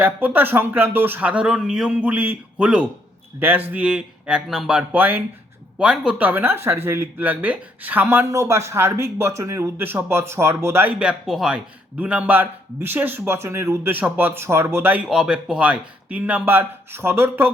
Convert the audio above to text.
ব্যাপ্যতা সংক্রান্ত সাধারণ নিয়মগুলি হলো ড্যাশ দিয়ে 1 number point, point করতে হবে না, সারি সারি লিখতে লাগবে। সামান্য বা সার্বিক বচনের উদ্দেশ্যপদ সর্বদাই ব্যাপ্য হয়। 2 নাম্বার, বিশেষ বচনের উদ্দেশ্যপদ সর্বদাই অব্যাপ্য হয়। 3 নাম্বার, সদর্থক।